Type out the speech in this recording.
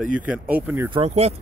That you can open your trunk with.